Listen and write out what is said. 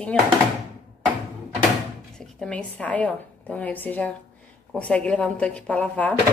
Ó. Esse aqui também sai, ó. Então, aí você já consegue levar no tanque pra lavar.